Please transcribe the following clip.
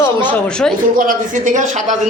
অবশ্যই অবশ্যই। গোসল করা দিছি থেকে সাদা।